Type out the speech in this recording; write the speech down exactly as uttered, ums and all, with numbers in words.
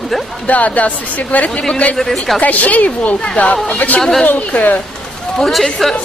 Да? Да, да, все говорят, либо Вот именно из этой сказки, Кощей и волк, да. А почему Надо. Волк? Получается,